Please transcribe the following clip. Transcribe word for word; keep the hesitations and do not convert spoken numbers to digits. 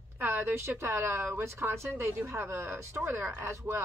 Uh, they're shipped out of Wisconsin. They do have a store there as well.